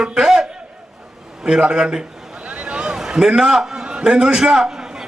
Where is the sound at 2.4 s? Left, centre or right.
Right.